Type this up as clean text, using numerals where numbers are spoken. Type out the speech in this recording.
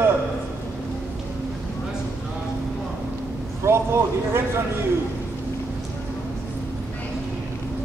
Crawl forward, get your hips under you.